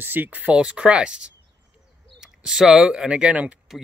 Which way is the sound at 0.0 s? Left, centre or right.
Right.